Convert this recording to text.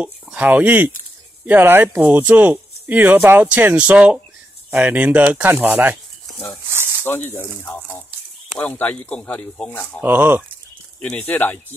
好意要来补助玉荷包欠收，哎，您的看法来？庄记者你好吼，我用台语讲较流通啦吼。好好。因为这内。